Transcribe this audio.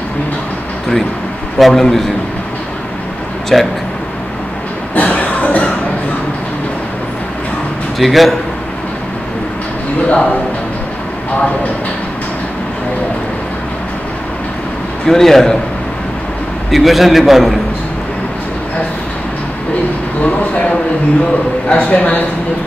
3। Problem किसी को check, ठीक है। क्यों नहीं आएगा? इक्वेशन लिखवा मुझे। दोनों साइडों में 0 x square minus 3।